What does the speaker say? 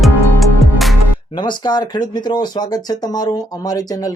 નમસ્કાર ખેડૂત મિત્રો, સ્વાગત છે તમારું અમારી ચેનલ.